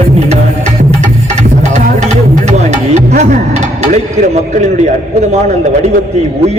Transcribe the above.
நான் அதை அப்படியே உள்வாங்கி உழைக்கிற மக்களினுடைய அற்புதமான அந்த வடிவத்தை உயிர்.